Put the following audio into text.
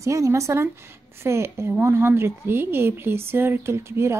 يعني مثلا في 103 جايب لي circle كبيرة.